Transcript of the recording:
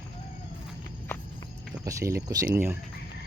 Papasilip ko sa inyo.